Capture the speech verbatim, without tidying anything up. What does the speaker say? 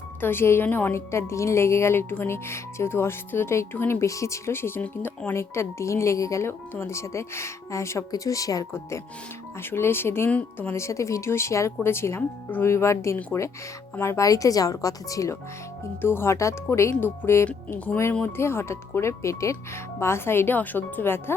তো সেই জন্য অনেকটা দিন লেগে গেল একটুখানি, যেহেতু অসুস্থতাটা একটুখানি বেশি ছিল সেই জন্য কিন্তু অনেকটা দিন লেগে গেল তোমাদের সাথে সব কিছু শেয়ার করতে। আসলে সেদিন তোমাদের সাথে ভিডিও শেয়ার করেছিলাম রবিবার দিন করে, আমার বাড়িতে যাওয়ার কথা ছিল, কিন্তু হঠাৎ করেই দুপুরে ঘুমের মধ্যে হঠাৎ করে পেটের বাঁ সাইডে অসহ্য ব্যথা।